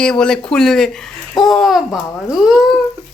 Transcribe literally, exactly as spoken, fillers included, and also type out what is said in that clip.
বলে খুলবে। ও বাবা।